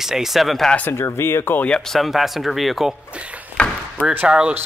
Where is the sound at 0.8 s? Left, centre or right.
Left.